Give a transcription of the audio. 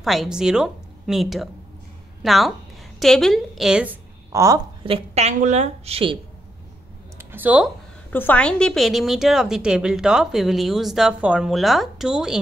50 meter. Now table is of rectangular shape. So to find the perimeter of the tabletop, we will use the formula 2